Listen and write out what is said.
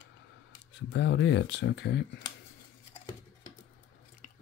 That's about it. Okay.